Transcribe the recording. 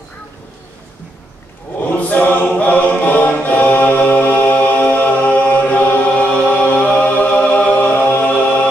ურსა უფალმა.